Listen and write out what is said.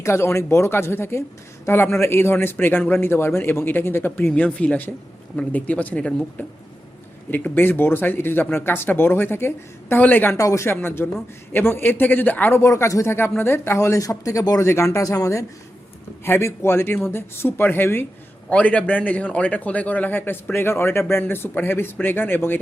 কাজ অনেক বড় কাজ হয়ে থাকে, তাহলে আপনারা এই ধরনের স্প্রে গানগুলো নিতে পারবেন। এবং এটা কিন্তু একটা প্রিমিয়াম ফিল আসে, আপনারা দেখতেই পাচ্ছেন এটার মুখটা, এটা একটু বেশ বড় সাইজ। এটা যদি আপনার কাজটা বড় হয়ে থাকে তাহলে এই গানটা অবশ্যই আপনার জন্য। এবং এর থেকে যদি আরও বড় কাজ হয়ে থাকে আপনাদের, তাহলে সব থেকে বড় যে গানটা আছে আমাদের হেভি কোয়ালিটির মধ্যে, সুপার হেভি অরিটা ব্র্যান্ডে, যেখানে অরিটা খোদাই করে লেখা একটা স্প্রে গান, অরিটা ব্র্যান্ডের super heavy spray গান। এবং এটা